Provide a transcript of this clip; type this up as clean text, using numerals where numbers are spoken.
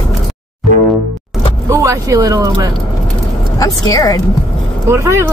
Oh, I feel it a little bit. I'm scared. What if I have